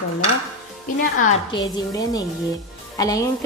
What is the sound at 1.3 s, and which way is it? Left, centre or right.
A woman's voice, centre.